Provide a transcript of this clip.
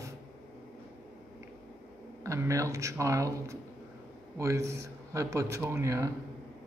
A male child with hypotonia.